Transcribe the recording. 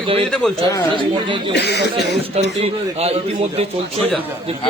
শেষ পর্যায়ে যে অনুষ্ঠান, সেই অনুষ্ঠানটি ইতিমধ্যে চলছে।